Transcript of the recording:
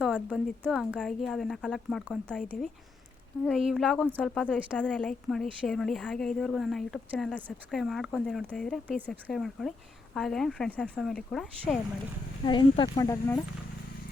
So ಅದು ಬಂದಿತ್ತು, ಹಂಗಾಗಿ ಅದನ್ನು ಕಲೆಕ್ಟ್ ಮಾಡ್ಕೊತಾ ಇದ್ದೀವಿ. ಈ ವ್ಲಾಗ್ ಒಂದು ಸ್ವಲ್ಪ ಆದರೂ ಇಷ್ಟ ಆದರೆ ಲೈಕ್ ಮಾಡಿ, ಶೇರ್ ಮಾಡಿ. ಹಾಗೆ ಇದುವರೆಗೂ ನನ್ನ YouTube channel subscribe ಮಾಡ್ಕೊಂಡೆ ನೋಡ್ತಾ ಇದ್ದರೆ ಪ್ಲೀಸ್ ಸಬ್ಸ್ಕ್ರೈಬ್ ಮಾಡ್ಕೊಳ್ಳಿ. ಹಾಗೆ friends and family ಕೂಡ ಶೇರ್ ಮಾಡಿ. ಹೆಂಗೆ ಪ್ಯಾಕ್ ಮಾಡೋದು ನೋಡು.